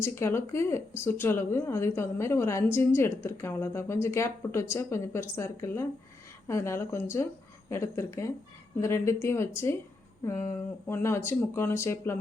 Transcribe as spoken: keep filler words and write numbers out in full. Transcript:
இன்ச்சுக்கு அளவுக்கு சுற்றளவு, அதுக்கு தகுந்த மாதிரி ஒரு அஞ்சு இன்ச்சு எடுத்திருக்கேன், அவ்வளோதான். கொஞ்சம் கேப் போட்டு வச்சா கொஞ்சம் பெருசாக இருக்குல்ல, அதனால் கொஞ்சம் எடுத்திருக்கேன். இந்த ரெண்டுத்தையும் வச்சு ஒன்றா வச்சு முக்கோணம் ஷேப்பில்.